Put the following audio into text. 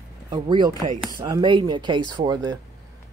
A real case. I made me a case for the